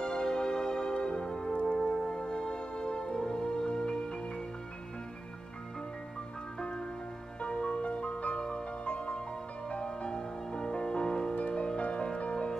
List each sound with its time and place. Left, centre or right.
0.0 s music: left
1.2 s music: centre
1.5 s music: left
2.0 s music: left
7.4 s music: left
8.4 s music: left
9.8 s music: left
11.3 s music: left